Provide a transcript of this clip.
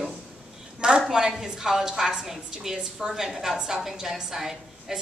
Mark wanted his college classmates to be as fervent about stopping genocide as